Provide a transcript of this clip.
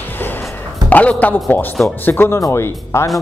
All'ottavo posto, secondo noi, hanno